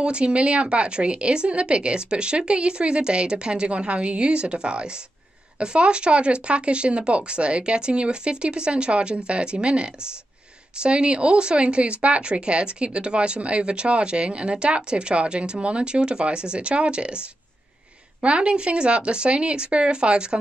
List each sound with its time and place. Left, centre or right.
0.0 s speech: right
18.2 s speech: right